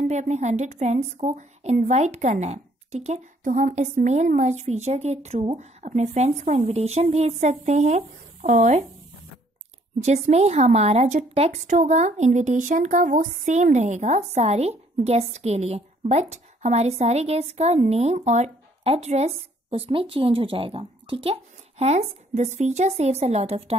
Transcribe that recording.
पे अपने 100 फ्रेंड्स को इनवाइट करना है, ठीक है, तो हम इस mail merge feature के थ्रू अपने फ्रेंड्स को इनविटेशन भेज सकते हैं और जिसमें हमारा जो टेक्स्ट होगा इनविटेशन का वो सेम रहेगा सारे गेस्ट के लिए, बट हमारे सारे गेस्ट का नेम और एड्रेस उसमें चेंज हो जाएगा, ठीक है। Hence this feature saves a lot of time.